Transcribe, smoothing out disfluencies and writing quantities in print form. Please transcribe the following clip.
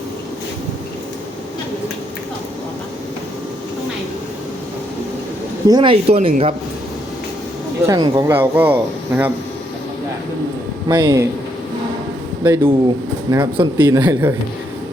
มันมีสองตัวปะ ข้างใน มีข้างในอีกตัวหนึ่งครับ ช่างของเราก็นะครับ ไม่ ได้ดูนะครับส้นตีนอะไรเลย